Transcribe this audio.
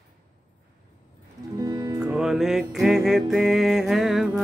कौन कहते हैं।